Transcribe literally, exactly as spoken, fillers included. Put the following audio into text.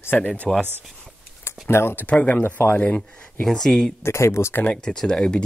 sent it to us. Now, to program the file in, you can see the cable's connected to the O B D.